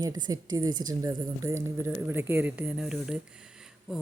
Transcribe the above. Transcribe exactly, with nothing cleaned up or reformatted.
Set ചെയ്ത് വെച്ചിട്ടുണ്ട്. അതുകൊണ്ട് ഞാൻ ഇവിടെ ഇവിടെ കയറിയിട്ട് ഞാൻ അവരോട്.